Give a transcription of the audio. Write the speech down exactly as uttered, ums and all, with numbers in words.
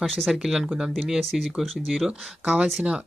First circle అనుకుందాం దీన్ని, S is equals to zero. కావాల్సిన.